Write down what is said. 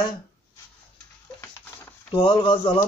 Doğalgaz alan.